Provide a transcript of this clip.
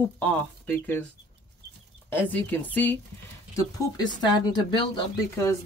Poop off, because as you can see, the poop is starting to build up because